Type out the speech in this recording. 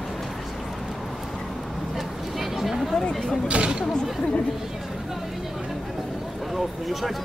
Пожалуйста, не мешайте.